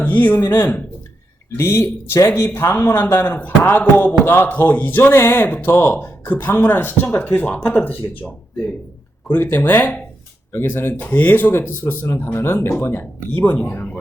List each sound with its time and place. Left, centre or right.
0.0 s speech: left
1.5 s speech: left
9.4 s speech: left